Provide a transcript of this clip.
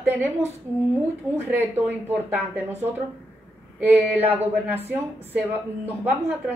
Tenemos un reto importante. Nosotros, la gobernación, nos vamos a